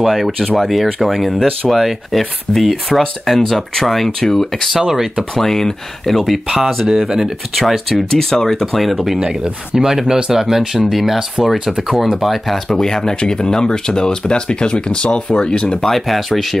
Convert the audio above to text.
Way, which is why the air's going in this way. If the thrust ends up trying to accelerate the plane, it'll be positive, and if it tries to decelerate the plane, it'll be negative. You might have noticed that I've mentioned the mass flow rates of the core and the bypass, but we haven't actually given numbers to those, but that's because we can solve for it using the bypass ratio.